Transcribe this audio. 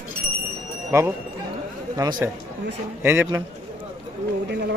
బాబు నమస్తే, ఏం చెప్పినా?